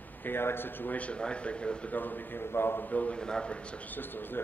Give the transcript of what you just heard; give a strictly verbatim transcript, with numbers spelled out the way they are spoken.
Chaotic situation, I think, and if the government became involved in building and operating such systems.